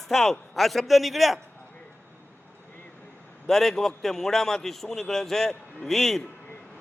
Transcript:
થાવ, આ શબ્દ નીકળ્યા? દરેક વખતે મોઢામાંથી શું નીકળે છે? વીર.